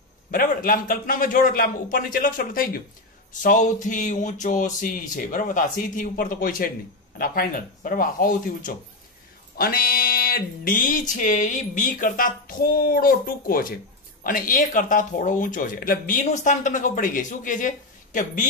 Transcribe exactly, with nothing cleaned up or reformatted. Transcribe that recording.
બરાબર? એટલે આમ કલ્પનામાં જોડો, એટલે આમ ઉપર નીચે લખશો એટલે થઈ ગયું. સૌથી ઊંચો સી છે, બરાબર? તો આ સી થી ઉપર તો કોઈ છે જ નહીં, એટલે આ ફાઇનલ, બરાબર? સૌથી ઊંચો. અને ડી છે એ બી કરતા થોડો ટૂંકો છે અને એ કરતા થોડો ઊંચો છે. એટલે બી નું સ્થાન તમને ખબર પડી ગઈ. શું કે છે કે બી.